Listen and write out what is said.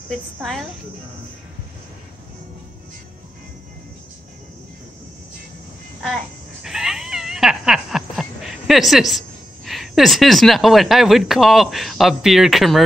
With style. This is not what I would call a beer commercial.